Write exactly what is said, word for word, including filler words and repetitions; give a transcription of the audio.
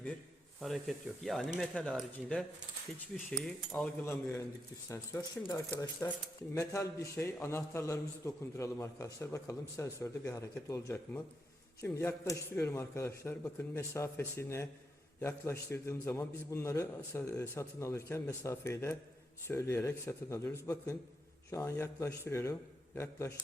Bir hareket yok. Yani metal haricinde hiçbir şeyi algılamıyor endüktif sensör. Şimdi arkadaşlar, metal bir şey, anahtarlarımızı dokunduralım arkadaşlar. Bakalım sensörde bir hareket olacak mı? Şimdi yaklaştırıyorum arkadaşlar. Bakın mesafesine yaklaştırdığım zaman, biz bunları satın alırken mesafeyle söyleyerek satın alıyoruz. Bakın şu an yaklaştırıyorum. Yaklaştırıyorum.